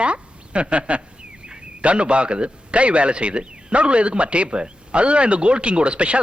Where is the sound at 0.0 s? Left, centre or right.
Right.